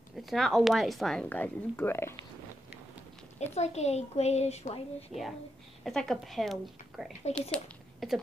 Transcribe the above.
It's not a white slime, guys. It's gray. It's like a grayish whitish Yeah. color. It's like a pale gray. Like it's a